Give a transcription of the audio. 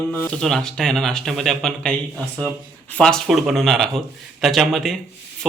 जो नाश्ता आहे ना, नाश्त्यामध्ये आपण काही असं फास्ट फूड बनवणार आहोत. त्याच्यामध्ये.